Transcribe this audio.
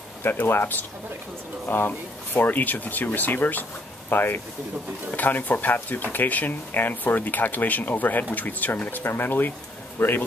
that elapsed for each of the two receivers. By accounting for path duplication and for the calculation overhead, which we determined experimentally, we're able